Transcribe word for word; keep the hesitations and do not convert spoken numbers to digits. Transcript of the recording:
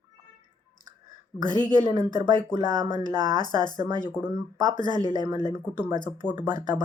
घरी गेल्यानंतर बायकोला म्हणला, असं असं माझ्याकडून पाप झालेलं आहे म्हणला, मी कुटुंबाचं पोट भरता.